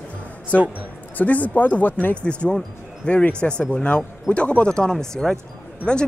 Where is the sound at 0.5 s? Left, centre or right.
Left.